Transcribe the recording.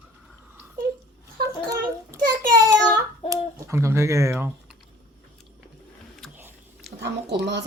깜짝이에요. 항상 3개예요. 다 먹고 엄마가.